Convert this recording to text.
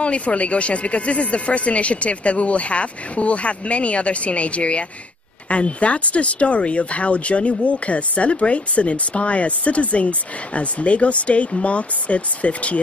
Only for Lagosians, because this is the first initiative that we will have. We will have many others in Nigeria. And that's the story of how Johnnie Walker celebrates and inspires citizens as Lagos State marks its 50th.